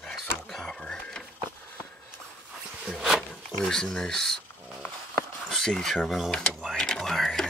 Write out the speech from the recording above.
Nice little copper. Loosen this C terminal with the white wire in it.